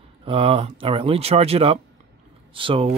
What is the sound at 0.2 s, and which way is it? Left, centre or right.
Speech, right.